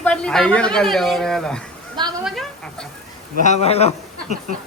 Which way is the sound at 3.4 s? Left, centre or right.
Left.